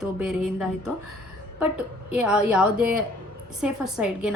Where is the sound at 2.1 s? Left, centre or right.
Centre.